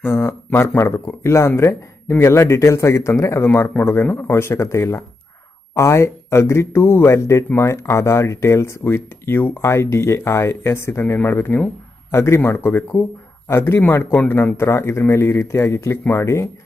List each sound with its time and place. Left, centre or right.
0.0 s speech: left